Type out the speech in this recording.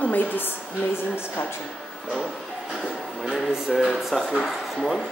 Who made this amazing sculpture? Hello, my name is Tsahi Chachmon.